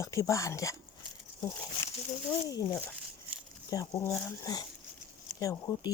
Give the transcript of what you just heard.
จากที่บ้านจ้ะ โอ้ยเนาะ เจ้าผู้งามนะ เจ้าผู้ดี